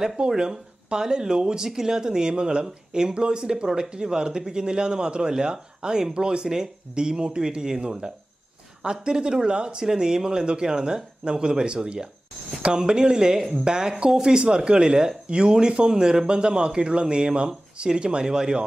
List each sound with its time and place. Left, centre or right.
0.2 s speech: right
1.7 s speech: centre
8.8 s speech: right
9.8 s speech: centre
14.4 s speech: right